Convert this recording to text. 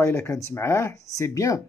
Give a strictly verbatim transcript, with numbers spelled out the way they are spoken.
الا كانت معاه، c'est bien.